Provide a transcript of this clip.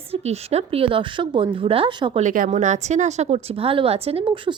শ্রীকৃষ্ণ। প্রিয় দর্শক বন্ধুরা, সকলে কেমন আছেন? আশা করছি ভালো আছেন এবং সুস্থ।